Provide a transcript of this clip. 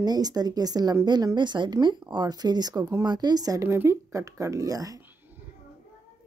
मैंने इस तरीके से लंबे लंबे साइड में और फिर इसको घुमा के इस साइड में भी कट कर लिया है।